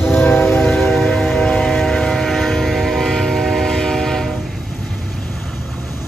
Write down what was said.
(no speech)